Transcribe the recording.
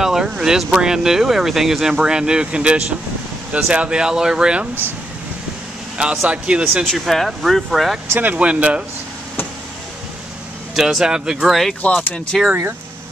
Color, it is brand new. Everything is in brand new condition. Does have the alloy rims, outside keyless entry pad, roof rack, tinted windows. Does have the gray cloth interior.